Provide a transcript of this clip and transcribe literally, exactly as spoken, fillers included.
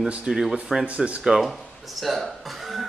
In the studio with Francisco. What's up?